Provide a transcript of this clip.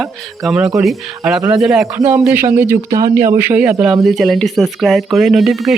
কামনা করি। আর আপনারা যারা এখনও আমাদের সঙ্গে যুক্ত হননি, অবশ্যই আপনারা আমাদের চ্যানেলটি সাবস্ক্রাইব করে নোটিফিকেশন।